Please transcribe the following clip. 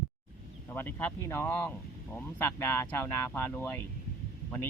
สวัสดีครับพี่น้อง ผมศักดาชาวนาพารวย วันนี้